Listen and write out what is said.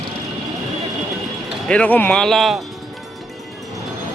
এরকম মালা।